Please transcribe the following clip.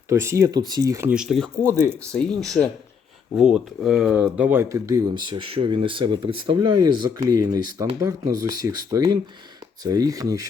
Тобто є тут всі їхні штрих-коди, все інше. Вот, давайте дивимося, що він із себе представляє. Заклеєний стандартно з усіх сторін. Це їхній.